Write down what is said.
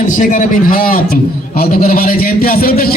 সেখানে মিনহাজ আলতো করে বাড়িয়েছে ইমতিয়াজের উদ্দেশ্যে।